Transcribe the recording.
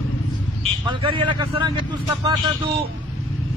ملګری لکه څرنګه تاسو ته پاته دو.